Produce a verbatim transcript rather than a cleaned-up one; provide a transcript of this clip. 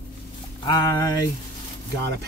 I got a